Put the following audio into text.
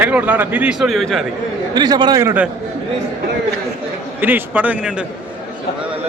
ഞങ്ങളോട് നാടെ ബിനീഷിനോട് ചോദിച്ചാൽ മതി. ബിനീഷ, പടം എങ്ങനെയുണ്ട്? ബിനീഷ്, പടം എങ്ങനെയുണ്ട്?